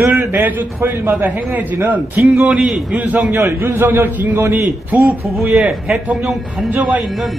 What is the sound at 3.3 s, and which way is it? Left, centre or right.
A man's voice, right.